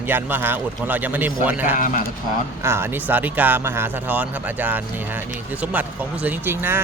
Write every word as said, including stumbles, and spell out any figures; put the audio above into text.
ยันมหาอุดของเรายังไม่ได้ม้วนนะฮะ สาริกามหาสะท้อน อ่าอันนี้สาริกามหาสะท้อนครับอาจารย์นี่ฮะนี่คือสมบัติของผู้เสือจริงๆนะ